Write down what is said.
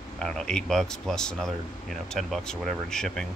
I don't know, $8 plus another, $10 or whatever in shipping.